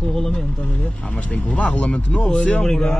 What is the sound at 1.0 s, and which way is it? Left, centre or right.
Speech, left.